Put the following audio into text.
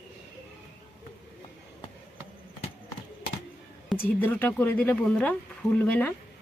ছিদ্রটা করে দিলে বন্ধুরা ফুলবে না।